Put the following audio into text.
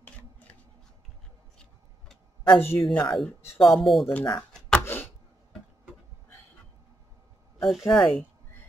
As you know, it's far more than that. Okay.